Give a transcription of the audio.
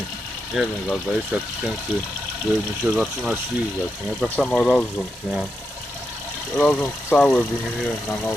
Nie wiem, za 20 tysięcy, że mi się zaczyna ślizgać, nie? Tak samo rozrząd, nie? Rozrząd cały wymieniłem na nowy.